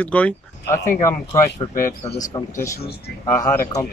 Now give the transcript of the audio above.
It going? I think I'm quite prepared for this competition. I had a